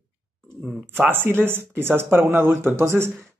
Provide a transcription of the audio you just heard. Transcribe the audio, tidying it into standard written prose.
fáciles quizás para un adulto. Entonces,